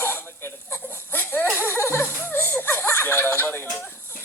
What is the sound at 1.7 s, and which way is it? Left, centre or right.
Laughter, left.